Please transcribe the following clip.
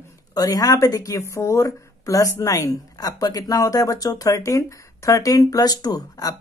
और यहाँ पे देखिए 4 प्लस 9 आपका कितना होता है बच्चों 13, 13 प्लस 2 आपका।